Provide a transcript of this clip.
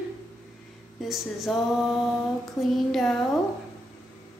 This is all cleaned out.